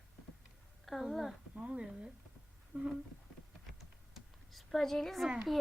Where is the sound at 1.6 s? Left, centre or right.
Right.